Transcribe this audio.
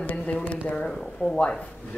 And then they live their whole life.